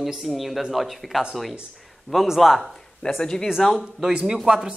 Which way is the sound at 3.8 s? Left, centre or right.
Centre.